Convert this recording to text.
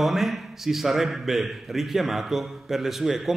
Si sarebbe richiamato per le sue